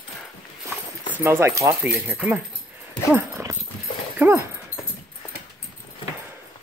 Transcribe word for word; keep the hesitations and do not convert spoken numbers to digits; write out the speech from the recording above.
Smells like coffee in here. Come on. Come on. Come on.